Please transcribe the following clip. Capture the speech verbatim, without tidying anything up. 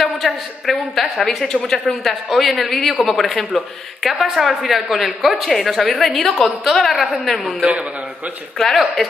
Muchas preguntas, habéis hecho muchas preguntas hoy en el vídeo, como por ejemplo, ¿qué ha pasado al final con el coche? Nos habéis reñido con toda la razón del mundo. ¿Qué? ¿Qué ha pasado con el coche? Claro, es